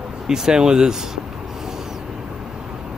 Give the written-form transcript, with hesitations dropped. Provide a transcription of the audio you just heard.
He's staying with his.